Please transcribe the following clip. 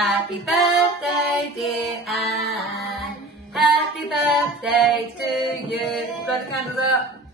Happy birthday, dear Anne. Happy birthday to you. Blow the candles up.